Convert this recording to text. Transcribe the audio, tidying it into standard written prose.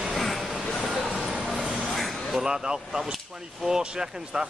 Good lad, Al. That was 24 seconds, that.